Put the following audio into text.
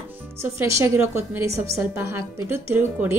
So fresh ಆಗಿರೋ ಕೊತ್ತಂಬರಿ ಸೊಪ್ಪು ಸ್ವಲ್ಪ ಹಾಕಿಬಿಟ್ಟು ತಿರುಗಿ ಕೊಡಿ.